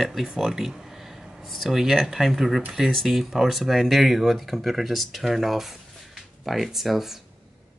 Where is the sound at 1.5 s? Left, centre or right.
Centre.